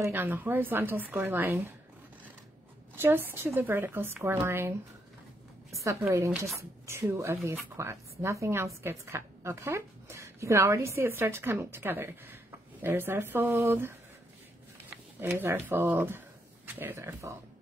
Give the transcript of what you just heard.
On the horizontal score line, just to the vertical score line, separating just two of these quads. Nothing else gets cut, okay? You can already see it start to come together. There's our fold, there's our fold, there's our fold.